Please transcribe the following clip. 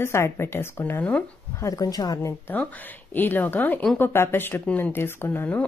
Side పెట్టేసుకున్నాను. అది కొంచెం ఆరనిద్దాం. ఈలోగా ఇంకో పేపర్ స్ట్రిప్ నేను తీసుకున్నాను.